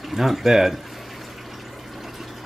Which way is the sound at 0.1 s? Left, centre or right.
Centre.